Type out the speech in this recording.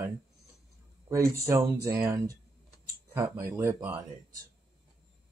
Gravestones and cut my lip on it.